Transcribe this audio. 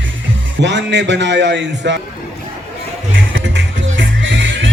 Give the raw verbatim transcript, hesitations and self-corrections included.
भगवान ने बनाया इंसान।